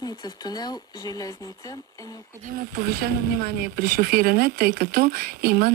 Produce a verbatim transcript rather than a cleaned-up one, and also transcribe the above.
В тунел Железница е необходимо повишено внимание при шофиране, тъй като има